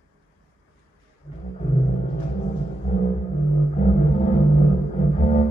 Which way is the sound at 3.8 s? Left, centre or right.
Left.